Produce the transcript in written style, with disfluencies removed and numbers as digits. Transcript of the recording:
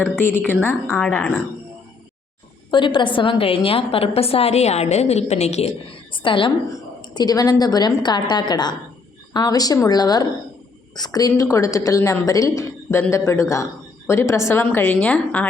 നിർത്തിയിരിക്കുന്ന ആടാണ്. ഒരു പ്രസവം കഴിഞ്ഞ പർപ്പസാരി ആട് വിൽപ്പനയ്ക്ക്. സ്ഥലം തിരുവനന്തപുരം കാട്ടാക്കട. ആവശ്യമുള്ളവർ സ്ക്രീനിൽ കൊടുത്തിട്ടുള്ള നമ്പറിൽ ബന്ധപ്പെടുക. ഒരു പ്രസവം കഴിഞ്ഞ.